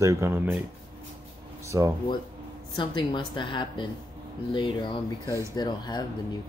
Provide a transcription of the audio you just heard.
They're gonna make. So what? Something must have happened later on because they don't have the new.